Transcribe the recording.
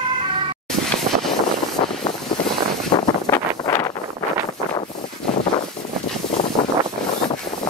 (no speech)